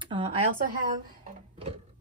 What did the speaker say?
I also have